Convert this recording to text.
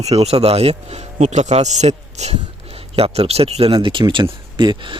Suyu olsa dahi mutlaka set yaptırıp set üzerine dikim için bir